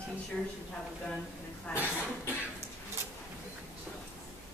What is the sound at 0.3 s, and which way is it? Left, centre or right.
Speech, centre.